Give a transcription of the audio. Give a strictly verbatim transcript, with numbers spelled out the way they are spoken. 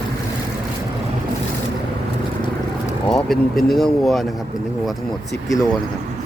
อ๋อเป็นเป็นเนื้อวัวนะครับ เป็นเนื้อวัวทั้งหมด สิบ กิโลนะครับ